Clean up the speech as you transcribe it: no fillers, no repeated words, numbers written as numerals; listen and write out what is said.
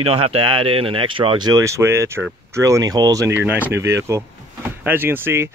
You don't have to add in an extra auxiliary switch or drill any holes into your nice new vehicle. As you can see,